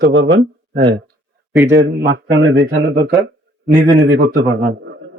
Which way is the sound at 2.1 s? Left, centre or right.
Right.